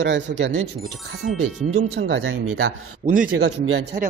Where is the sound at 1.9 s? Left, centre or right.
Right.